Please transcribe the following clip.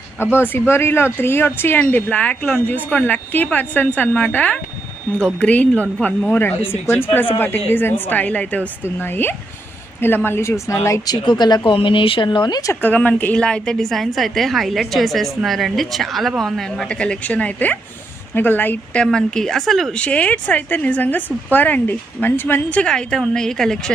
అబ్బో, సిబోరీలో త్రీ వచ్చాయండి. బ్లాక్లో చూసుకోండి, లక్కీ పర్సన్స్ అన్నమాట. ఇంకో గ్రీన్లో వన్ మోర్ అండి. Sequence plus batik design style అయితే వస్తున్నాయి. ఇలా మళ్ళీ చూసిన లైట్ చిక్కు కలర్ కాంబినేషన్లోని చక్కగా మనకి ఇలా అయితే డిజైన్స్ అయితే హైలైట్ చేసేస్తున్నారండి. చాలా బాగున్నాయి అనమాట కలెక్షన్ అయితే. మీకు లైట్ మనకి అసలు షేడ్స్ అయితే నిజంగా సూపర్ అండి. మంచి మంచిగా అయితే ఉన్నాయి కలెక్షన్.